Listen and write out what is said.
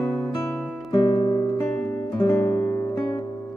(no speech)